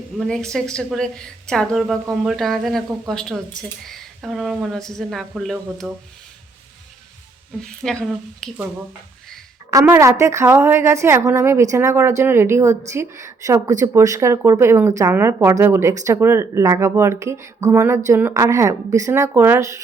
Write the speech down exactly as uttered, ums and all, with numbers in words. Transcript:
মানে extra extra করে চাদর বা কম্বল টানাতে না খুব কষ্ট হচ্ছে। এখন আমার মনে হচ্ছে যে না করলেও হতো। এখন কি করব। আমার রাতে খাওয়া হয়ে গেছে, এখন আমি বিছানা করার জন্য রেডি হচ্ছি। সব কিছু পরিষ্কার করবো এবং জানলার পর্দাগুলো এক্সট্রা করে লাগাবো আর কি ঘুমানোর জন্য। আর হ্যাঁ, বিছানা করার।